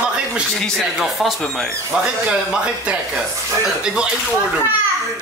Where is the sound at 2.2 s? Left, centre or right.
Centre.